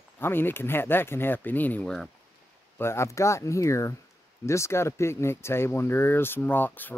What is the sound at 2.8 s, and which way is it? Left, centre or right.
Speech, left.